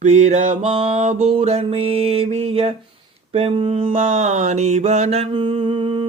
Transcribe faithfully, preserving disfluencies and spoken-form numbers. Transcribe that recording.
பிரமாபுரன் மேவிய பெம்மானிவனன்.